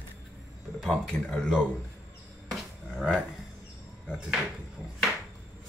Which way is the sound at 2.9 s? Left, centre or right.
Centre.